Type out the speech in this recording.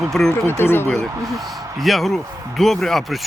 поробили. Я говорю, добре, а при